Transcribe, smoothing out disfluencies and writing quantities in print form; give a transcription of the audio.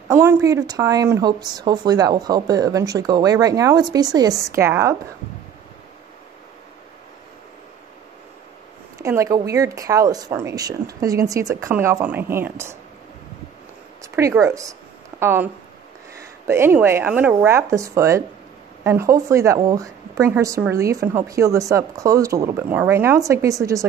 A long period of time, and hopefully that will help it eventually go away. Right now it's basically a scab and like a weird callus formation. As you can see, it's like coming off on my hand. It's pretty gross. But anyway, I'm gonna wrap this foot, and hopefully that will bring her some relief and help heal this up closed a little bit more. Right now it's like basically just like